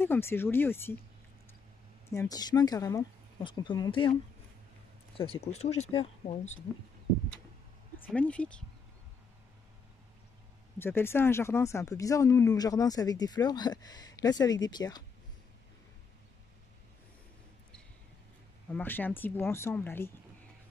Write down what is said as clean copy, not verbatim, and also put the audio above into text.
Comme c'est joli aussi. Il y a un petit chemin carrément. Je pense qu'on peut monter, hein. Ça, c'est costaud, j'espère. Ouais, c'est bon. C'est magnifique. Ils appellent ça un jardin, c'est un peu bizarre. Nous, nos jardins, c'est avec des fleurs. Là, c'est avec des pierres. On va marcher un petit bout ensemble, allez.